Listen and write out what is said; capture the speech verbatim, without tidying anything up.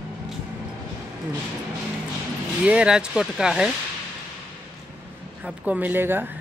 ये राजकोट का है, आपको मिलेगा।